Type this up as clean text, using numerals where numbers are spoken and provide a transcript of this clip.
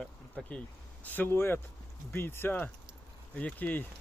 Такий силует бійця, який